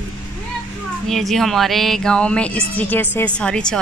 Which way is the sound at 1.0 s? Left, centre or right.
Centre.